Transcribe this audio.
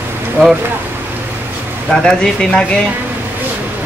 और दादाजी टीना के।